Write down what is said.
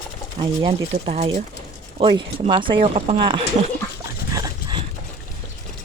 Ayan, dito tayo. Oy, sumasayaw ka pa nga.